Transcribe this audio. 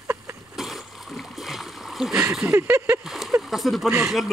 Tak se dopadne na dno.